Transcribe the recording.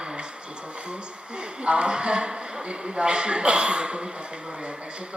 30 plus, ale i další věkové kategorie. Takže to